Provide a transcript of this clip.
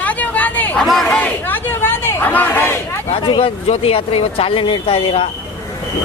ರಾಜೀವ್ ಗಾಂಧಿ, ರಾಜೀವ್ ಗಾಂಧಿ. ರಾಜೀವ್ ಗಾಂಧಿ ಜ್ಯೋತಿ ಯಾತ್ರೆ ಇವತ್ತು ಚಾಲನೆ ನೀಡ್ತಾ ಇದ್ದೀರಾ.